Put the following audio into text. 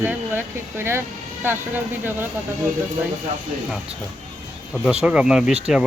Mobile ঠিক করে তার সঙ্গে ভিডিও করে কথা বলতে চাই। আচ্ছা, তো দর্শক, আপনার বৃষ্টি।